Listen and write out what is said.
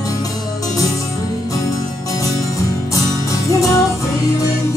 But it's free. You know, feeling.